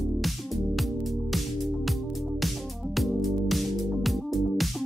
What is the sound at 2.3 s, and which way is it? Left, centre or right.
Music, centre.